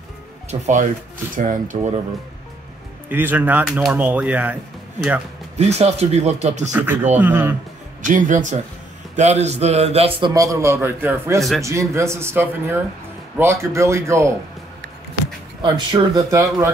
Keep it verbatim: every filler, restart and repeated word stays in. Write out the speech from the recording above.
To five to ten to whatever. These are not normal. Yeah. Yeah. These have to be looked up to see if they go online. Gene Vincent. That is the, that's the mother load right there. If we have some Is it? Gene Vincent stuff in here, Rockabilly Gold. I'm sure that that record.